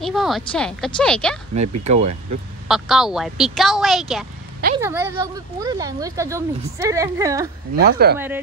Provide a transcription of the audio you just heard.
ये वाह, अच्छा है. कच्चा है क्या? नहीं, पिका हुआ है. पका हुआ है, पिका हुआ है क्या? गाइस, हमारे ब्लॉग में पूरे लैंग्वेज का जो मिक्सचर है ना. मस्त है.